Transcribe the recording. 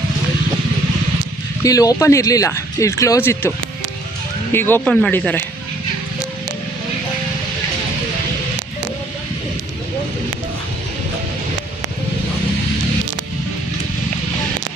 ಇಲ್ಲಿ ಓಪನ್ ಇರಲಿಲ್ಲ, ಇಲ್ಲಿ ಕ್ಲೋಸ್ ಇತ್ತು, ಈಗ ಓಪನ್ ಮಾಡಿದ್ದಾರೆ.